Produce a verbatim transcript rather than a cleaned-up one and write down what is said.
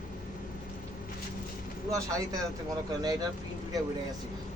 পুরো শাড়িতে মনে করেন এটার প্রিন্ট উঠে উঠে গেছে।